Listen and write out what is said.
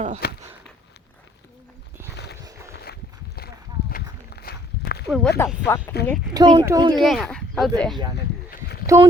Wait, what the fuck, nigga? ထုံးထုံး ရိုက်နေတာ ဟုတ်တယ်ထုံး။